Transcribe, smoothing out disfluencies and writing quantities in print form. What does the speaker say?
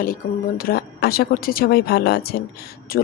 আলাইকুম বন্ধুরা, আশা করছি সবাই ভালো আছেন।